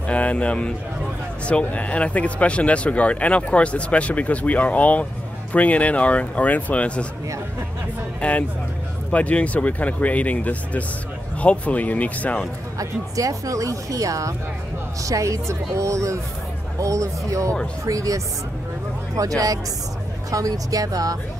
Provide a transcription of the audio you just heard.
And I think it's special in this regard. And of course, it's special because we are all bringing in our influences. And by doing so, we're kind of creating this hopefully unique sound. I can definitely hear shades of all of your previous projects coming together.